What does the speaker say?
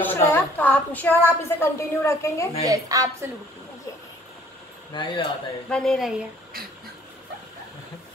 श्रेया, तो आप श्योर आप इसे कंटिन्यू रखेंगे? Yes, absolutely. मैं नहीं लगाता ये। बने रहिए।